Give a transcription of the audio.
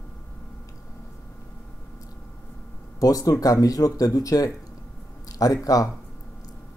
Postul ca mijloc te duce, are ca